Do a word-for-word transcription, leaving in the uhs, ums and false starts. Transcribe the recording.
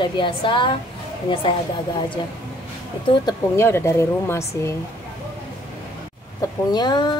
Biasa, hanya saya agak-agak aja. Itu tepungnya udah dari rumah sih. Tepungnya.